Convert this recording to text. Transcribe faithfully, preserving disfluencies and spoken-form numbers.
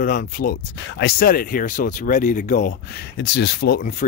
It on floats. I set it here so it's ready to go. It's just floating free.